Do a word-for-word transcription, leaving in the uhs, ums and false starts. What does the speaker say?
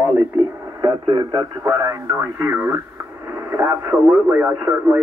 Quality. That's uh, that's what I'm doing here. Absolutely. I certainly.